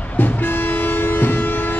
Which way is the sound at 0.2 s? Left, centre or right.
Left.